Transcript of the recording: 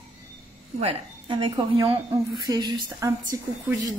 Voilà, avec Orion, on vous fait juste un petit coucou du